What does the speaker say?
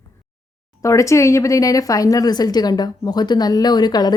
തുടച്ച് കഴിഞ്ഞപ്പോഴത്തേക്കിനും അതിന്റെ final result കണ്ടോ, മുഖത്ത് നല്ല ഒരു കളർ.